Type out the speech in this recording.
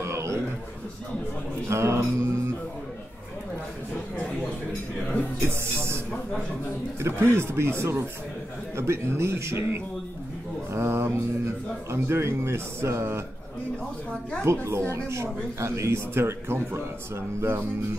World. It appears to be sort of a bit nichey. I'm doing this book launch at the Esoteric Conference, and